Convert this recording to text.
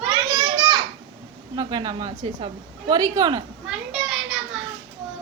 உனக்கு வேண்டாமா? சரி சாப்பிடு. பொறிக்கணும். மண்டை வேண்டாமா?